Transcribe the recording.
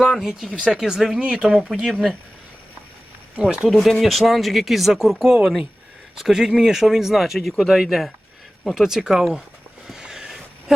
Шланги, тільки всякі зливні і тому подібне. Ось тут один є шланжик якийсь закуркований. Скажіть мені, що він значить і куди йде. Ото цікаво.